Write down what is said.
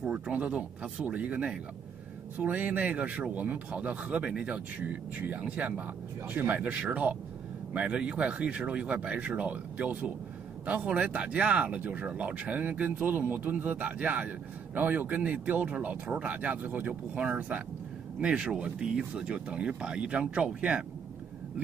户庄则栋，他塑了一个那个，塑了一那个是我们跑到河北那叫曲阳县吧，去买的石头，买了一块黑石头，一块白石头雕塑。到后来打架了，就是老陈跟佐佐木敦子打架，然后又跟那雕头老头打架，最后就不欢而散。那是我第一次，就等于把一张照片。